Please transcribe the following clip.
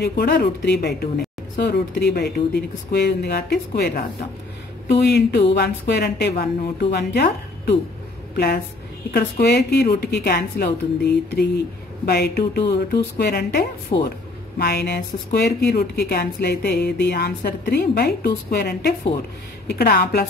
కూడా √3 by 2నే. So √3 by 2, దీనికి square ఉంది కాబట్టి స్క్వేర్ రాద్దాం. 2 ఇంటూ 1 స్క్వేర్ అంటే 1, 2 1 జా 2, ప్లస్ ఇక్కడ స్క్వేర్కి రూట్కి క్యాన్సిల్ అవుతుంది, 3 by 2, 2 2 square అంటే 4, మైనస్ స్క్వేర్కి రూట్కి క్యాన్సిల్ అయితే the answer 3 by 2 square అంటే 4. ఇక్కడ ప్లస్.